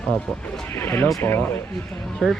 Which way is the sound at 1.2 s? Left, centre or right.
Left.